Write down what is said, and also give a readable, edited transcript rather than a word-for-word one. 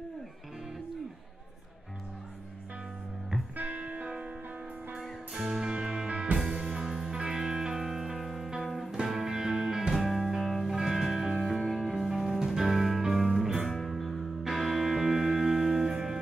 (no speech)